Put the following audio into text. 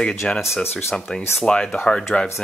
Sega Genesis or something. You slide the hard drives